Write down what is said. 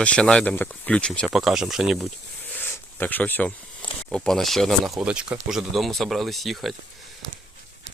Ще знайдемо, так включимося, покажемо що-небудь. Так що все. Опа, на ще одна находочка. Уже додому собрались їхати.